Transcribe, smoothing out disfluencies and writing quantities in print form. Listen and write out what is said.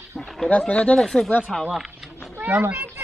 给他，给他，对对，所以不要吵啊，知道吗？